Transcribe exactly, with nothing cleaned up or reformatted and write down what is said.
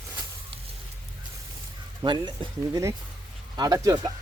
നല്ല രീതിയിൽ അടച്ചു വെക്കാം.